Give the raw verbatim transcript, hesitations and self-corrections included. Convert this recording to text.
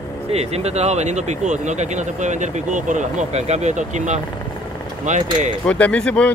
Sí, siempre he trabajado vendiendo picudos, sino que aquí no se puede vender picudos por las moscas. En cambio, esto aquí más, más este... Pero también se puede.